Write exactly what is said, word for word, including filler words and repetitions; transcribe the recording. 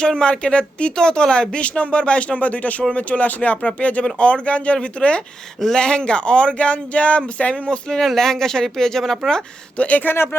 মার্কেটের তৃতীয় তলায় বিশ নম্বর, বাইশ নম্বর দুইটা শোরুমে চলে আসলে আপনারা পেয়ে যাবেন অর্গানজার ভিতরে লেহেঙ্গা, অর্গানজা সেমি মসলিনের লেহেঙ্গা শাড়ি পেয়ে যাবেন আপনারা। তো এখানে আপনারা।